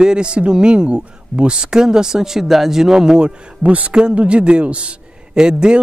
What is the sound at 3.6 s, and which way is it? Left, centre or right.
A man's voice, right.